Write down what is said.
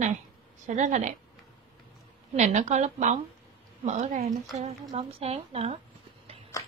Này sẽ rất là đẹp. Cái này nó có lớp bóng, mở ra nó sẽ có bóng sáng đó.